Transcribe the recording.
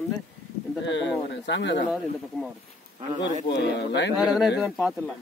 வந்து இந்த பக்கமாக வருது, சாமிநாதா இந்த பக்கமாக வருது. வேற எதனா இருக்குதான்னு பார்த்துடலாம்.